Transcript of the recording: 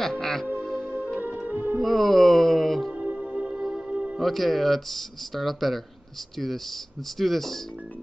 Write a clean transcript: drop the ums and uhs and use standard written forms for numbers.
Whoa. Okay, let's start up better. Let's do this. Let's do this.